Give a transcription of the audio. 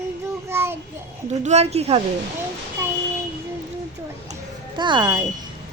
দুধু আর কি খাবে? তাই।